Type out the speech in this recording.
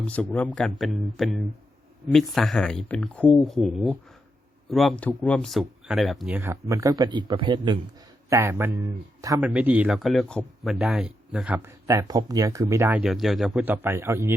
สุขร่วมกันเป็นมิตรสหายเป็นคู่หู ร่วมทุกข์ร่วมสุขอะไรแบบนี้ครับ มันก็เป็นอีกประเภทหนึ่ง แต่มันถ้ามันไม่ดีเราก็เลือกคบมันได้นะครับ แต่ภพเนี้ยคือไม่ได้เดี๋ยวจะพูดต่อไปเอาอีกนิด